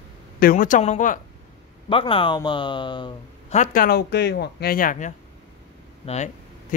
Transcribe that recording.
Tiếng nó trong lắm các bạn. Bác nào mà hát karaoke hoặc nghe nhạc nhá. Đấy.